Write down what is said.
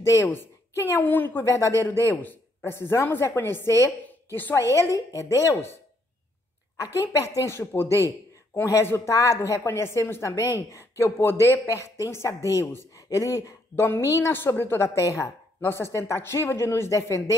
Deus. Quem é o único e verdadeiro Deus? Precisamos reconhecer que só Ele é Deus. A quem pertence o poder? Com o resultado, reconhecemos também que o poder pertence a Deus. Ele domina sobre toda a terra. Nossas tentativas de nos defender